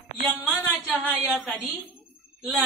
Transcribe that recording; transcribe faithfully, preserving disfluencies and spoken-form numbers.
Yang mana cahaya tadi? La.